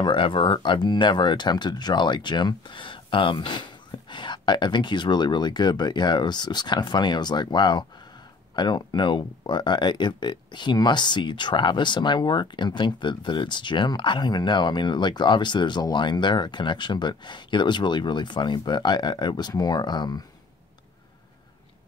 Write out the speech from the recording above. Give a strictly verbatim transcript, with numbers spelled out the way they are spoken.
Ever, I've never attempted to draw like Jim. Um, I, I think he's really, really good, but yeah, it was, it was kind of funny. I was like, wow, I don't know. I, I, if, if, he must see Travis in my work and think that, that it's Jim. I don't even know. I mean, like, obviously there's a line there, a connection, but yeah, that was really, really funny. But I, I it was more, um,